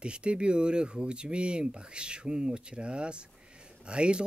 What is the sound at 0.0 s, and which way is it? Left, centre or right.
Speech, right.